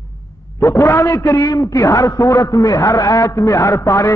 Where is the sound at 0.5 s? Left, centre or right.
Left.